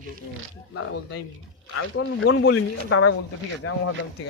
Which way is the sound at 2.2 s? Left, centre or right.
Left.